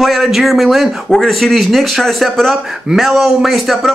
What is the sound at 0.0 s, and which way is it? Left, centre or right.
Speech, centre.